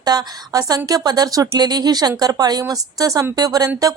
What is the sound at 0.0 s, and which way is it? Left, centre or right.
Speech, right.